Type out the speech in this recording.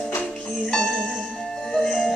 Figure.